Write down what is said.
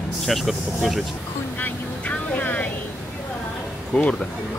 Ciężko to powtórzyć. คุณอายุเท่าไหร่ Kurde.